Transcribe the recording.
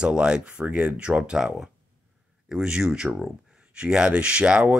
of like friggin' Trump Tower. It was huge, her room. She had a shower.